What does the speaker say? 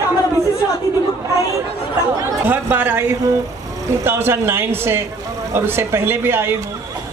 बहुत बार आई हूँ 2009 से और उससे पहले भी आई हूँ।